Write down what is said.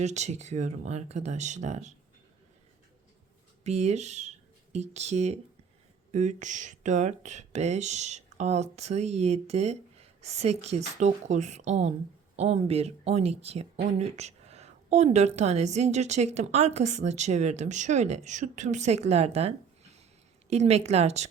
Çekiyorum arkadaşlar. 1, 2, 3, 4, 5, 6, 7, 8, 9, 10, 11, 12, 13, 14 tane zincir çektim. Arkasını çevirdim. Şöyle şu tümseklerden ilmekler çıkıyor.